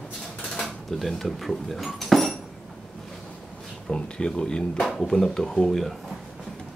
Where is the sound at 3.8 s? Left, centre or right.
Centre.